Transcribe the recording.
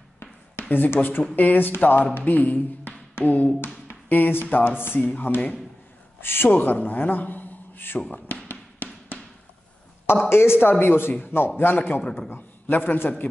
Is equal to A star B O A star C हमें show करना है ना, शो करना है। अब A star B O C, now ध्यान रखें ऑपरेटर का, left hand side की।